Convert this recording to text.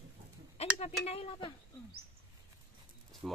Ayo, Pa, pindahilah, Pa.